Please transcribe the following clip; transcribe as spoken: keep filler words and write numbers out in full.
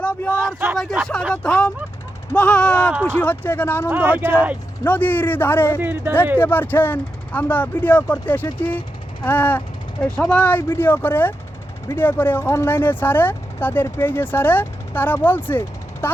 Hello viewer, সবাইকে স্বাগতম। মহা খুশি হচ্ছে এখানে, আনন্দ হচ্ছে নদীর ধারে। দেখতে পারছেন আমরা ভিডিও করতে এসেছি। আহ, এই সবাই ভিডিও করে ভিডিও করে অনলাইনে সারে, তাদের পেজে সারে। তারা বলছে।